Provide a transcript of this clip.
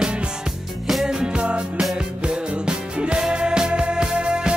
In public buildings.